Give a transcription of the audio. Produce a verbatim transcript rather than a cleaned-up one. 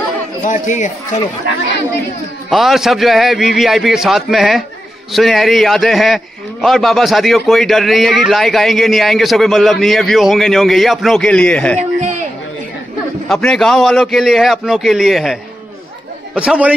हाँ ठीक है, चलो। और सब जो है वीवीआईपी के साथ में है, सुनहरी यादें हैं। और बाबा साथी को कोई डर नहीं है कि लाइक आएंगे नहीं आएंगे, सब कोई मतलब नहीं है, व्यू होंगे नहीं होंगे, ये अपनों के लिए है, अपने गांव वालों के लिए है, अपनों के लिए है। और सब बोलेंगे।